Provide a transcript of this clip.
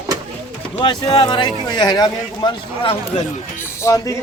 দোয়াইছে আমার কি হয়ে আমি এরকম মানুষ। ওখান থেকে।